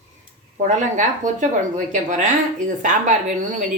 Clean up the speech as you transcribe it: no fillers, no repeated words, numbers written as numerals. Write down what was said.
புடலங்காய் பொரிச்ச குழம்பு வைக்க போகிறேன். இது சாம்பார் வேணும்னு வேண்டி.